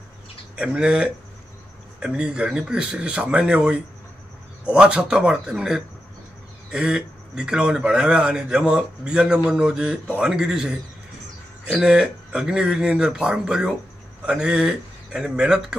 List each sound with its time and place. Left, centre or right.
0.7 s a man's voice: centre